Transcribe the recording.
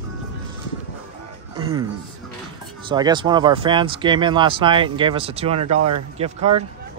So I guess one of our fans came in last night and gave us a $200 gift card.